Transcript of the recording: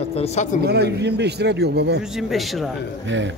Satıldı Bunlara 125 lira diyor baba. 125 lira. He.